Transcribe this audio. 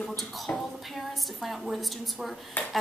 Able to call the parents to find out where the students were.